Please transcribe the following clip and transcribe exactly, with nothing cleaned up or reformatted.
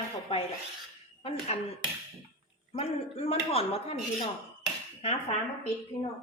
เข้าไปละ มันอัน มันมันห่อนบ่ท่านพี่น้อง หาฝามาปิดพี่น้อง